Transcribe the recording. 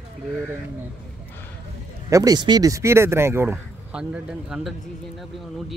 வேறு என்ன? எப்படி ஸ்பீடு எத்தனை ஓடும்? 100 சிசின்னா அப்படி ஒரு நூற்றி.